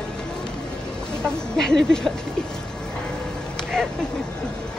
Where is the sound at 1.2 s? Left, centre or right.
Centre.